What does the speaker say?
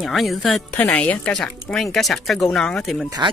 Nhỏ như thế này á, cá sặc, mấy cá sặc, cá gô non á thì mình thả.